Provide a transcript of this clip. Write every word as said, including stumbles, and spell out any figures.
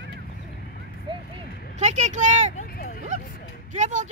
Click it, Claire. Whoops. Dribble.